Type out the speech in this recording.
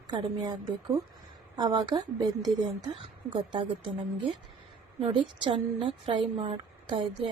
ಕಡಿಮೆ ಆಗಬೇಕು. ಆವಾಗ ಬೆಂದಿದೆ ಅಂತ ಗೊತ್ತಾಗುತ್ತೆ ನಮಗೆ. ನೋಡಿ, ಚೆನ್ನಾಗಿ ಫ್ರೈ ಮಾಡ್ತಾ ಇದ್ದರೆ.